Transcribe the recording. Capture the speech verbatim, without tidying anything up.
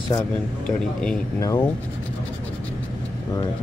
Seven, thirty-eight, no. All right.